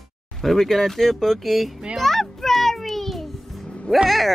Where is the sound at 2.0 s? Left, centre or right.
Centre.